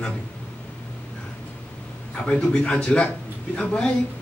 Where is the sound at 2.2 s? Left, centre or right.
Centre.